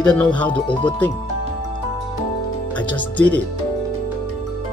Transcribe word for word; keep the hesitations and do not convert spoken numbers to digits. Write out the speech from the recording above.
Didn't know how to overthink. I just did it.